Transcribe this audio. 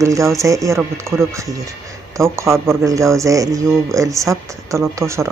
الجوزاء، يا رب تكونوا بخير. توقعات برج الجوزاء ليوم السبت 13.